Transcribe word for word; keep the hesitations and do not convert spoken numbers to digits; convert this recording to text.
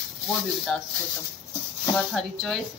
वो भी बता सको तुम, वह थारी चॉइस।